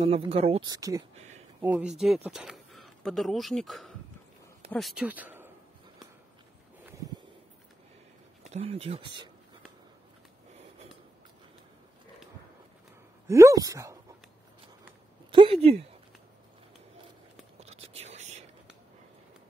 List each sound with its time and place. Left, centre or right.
0.0 s speech: right
1.1 s a sound: right
1.6 s speech: centre
8.5 s speech: right
13.3 s speech: centre
15.3 s speech: right
17.6 s whispering: right